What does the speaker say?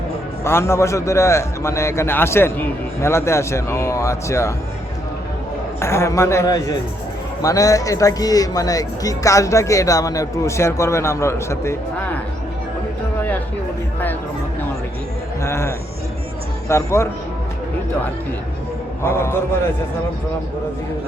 52 বছর ধরে মানে এখানে আসেন, মেলাতে আসেন। ও আচ্ছা, মানে মানে এটা কি মানে কি কাজটা কি এটা মানে একটু শেয়ার করবেন আমরা সাথে? হ্যাঁ, অলির দরবারে আসি, অলির ফায়াজ রহমত নেওয়ার লাগি। হ্যাঁ হ্যাঁ, তারপর? এই তো আর কি। বাবার দরবারে আছে, সালাম সালাম করে।